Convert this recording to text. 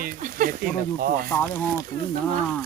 Ua rau yus ruam tas li ho tus li ntawd na.